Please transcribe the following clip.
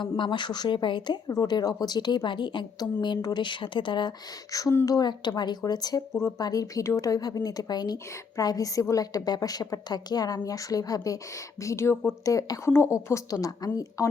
মামা শ্বশুরের বাড়িতে, রোডের অপোজিটেই বাড়ি, একদম মেন রোডের সাথে তারা সুন্দর একটা বাড়ি করেছে। পুরো বাড়ির ভিডিওটা ওইভাবে নিতে পারিনি, প্রাইভেসি বলে একটা ব্যাপার স্যাপার থাকে। আর আমি আসলে এভাবে ভিডিও করতে এখনও অভ্যস্ত না। আমি।